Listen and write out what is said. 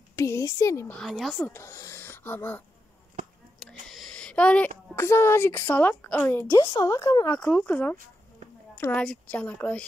Bilir seni manyasın. Ama yani kızan azıcık salak. Hani değil salak ama akıllı kızan. Azıcık canaklar.